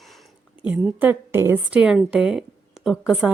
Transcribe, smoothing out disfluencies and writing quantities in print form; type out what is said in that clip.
ఎంత టేస్టీ అంటే ఒక్కసారి.